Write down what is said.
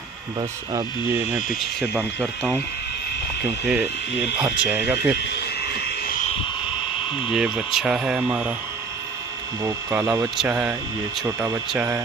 बस अब ये मैं पीछे से बंद करता हूँ क्योंकि ये भर जाएगा फिर। ये बच्चा है हमारा, वो काला बच्चा है, ये छोटा बच्चा है।